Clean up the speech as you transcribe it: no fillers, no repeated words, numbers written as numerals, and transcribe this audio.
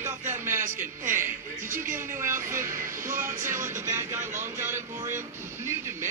Off that mask and hey, did you get a new outfit? Blowout sale at the Bad Guy Long John Emporium? New demand.